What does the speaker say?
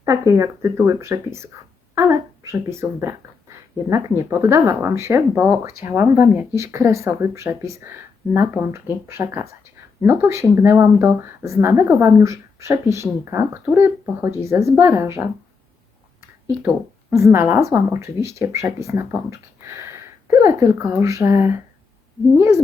Takie jak tytuły przepisów, ale przepisów brak. Jednak nie poddawałam się, bo chciałam Wam jakiś kresowy przepis na pączki przekazać. No to sięgnęłam do znanego Wam już przepiśnika, który pochodzi ze Zbaraża. I tu znalazłam oczywiście przepis na pączki. Tyle tylko, że nie